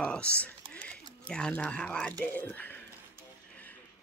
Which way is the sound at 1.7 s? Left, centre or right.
Centre.